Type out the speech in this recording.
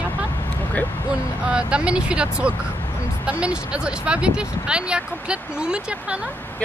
Japan. Okay. Und dann bin ich wieder zurück. Und dann bin ich, also ich war wirklich ein Jahr komplett nur mit Japanern.